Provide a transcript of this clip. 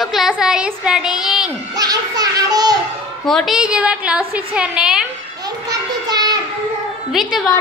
Class are you studying? What is your class teacher name? With what?